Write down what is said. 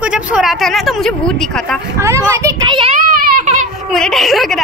को जब सो रहा था ना तो मुझे भूत दिखा था। मुझे डर लग रहा।